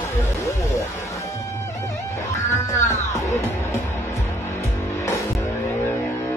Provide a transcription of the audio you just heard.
(no speech)